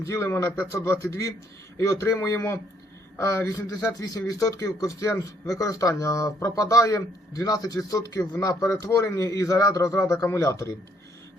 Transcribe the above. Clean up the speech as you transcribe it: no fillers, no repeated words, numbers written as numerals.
Ділимо на 522 і отримуємо 88% коефіцієнт використання. Пропадає 12% на перетворення і заряд розряд акумуляторів.